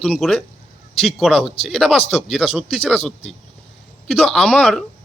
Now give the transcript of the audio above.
নতুন করে ঠিক করা হচ্ছে। এটা বাস্তব, যেটা সত্যি সেটা সত্যি। কিন্তু আমার